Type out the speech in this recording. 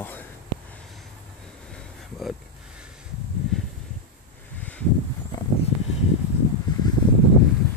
But.